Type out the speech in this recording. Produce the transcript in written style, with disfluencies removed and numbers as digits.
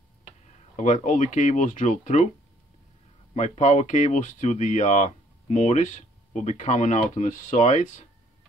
I've got all the cables drilled through. My power cables to the motors will be coming out on the sides.